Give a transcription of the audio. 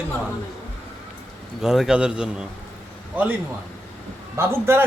ঘরের কাজের জন্য। All in one বাবুক দ্বারা।